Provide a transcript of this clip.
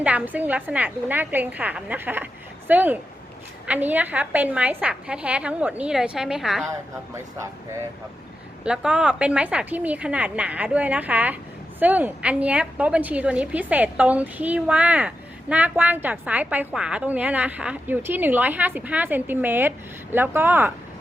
ดำซึ่งลักษณะดูน่าเกรงขามนะคะ ซึ่ง อันนี้นะคะเป็นไม้สักแท้ๆทั้งหมดนี่เลยใช่ไหมคะ ใช่ครับไม้สักแท้ครับ แล้วก็เป็นไม้สักที่มีขนาดหนาด้วยนะคะ ซึ่งอันเนี้ยโต๊ะบัญชีตัวนี้พิเศษตรงที่ว่าหน้ากว้างจากซ้ายไปขวาตรงเนี้ยนะคะ อยู่ที่ 155เซนติเมตรแล้วก็